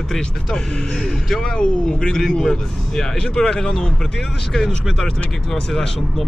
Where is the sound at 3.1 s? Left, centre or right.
Centre.